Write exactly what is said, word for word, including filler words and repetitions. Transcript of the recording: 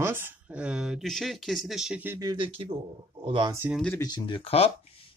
E, düşey kesiti şekil birdeki olan silindir biçimli kap.